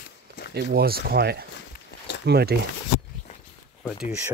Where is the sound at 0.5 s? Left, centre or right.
Right.